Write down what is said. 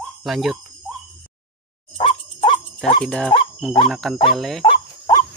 Lanjut. Kita tidak menggunakan tele.